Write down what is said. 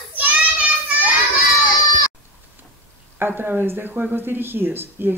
A través de juegos dirigidos y